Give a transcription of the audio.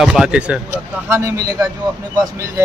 क्या बात है सर. पूरा कहाँ नहीं मिलेगा, जो अपने पास मिल जाएगा.